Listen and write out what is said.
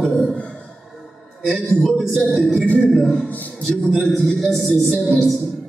Et du haut de cette tribune, je voudrais dire un sincère merci.